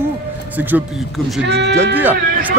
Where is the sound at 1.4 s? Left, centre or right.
Right.